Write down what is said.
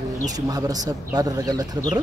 ሙስሊም ማህበረሰብ ባደረገለት ርብርብ።